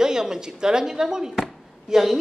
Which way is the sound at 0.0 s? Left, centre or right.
Centre.